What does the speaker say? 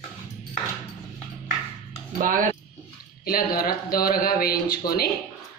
బాగా ఇలా దోరగా వేయించుకొని.